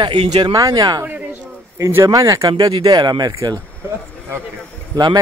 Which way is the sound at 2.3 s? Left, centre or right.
Right.